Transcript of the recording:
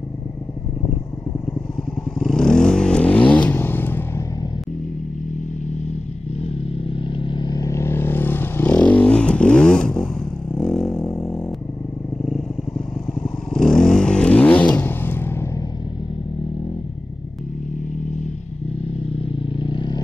(no speech)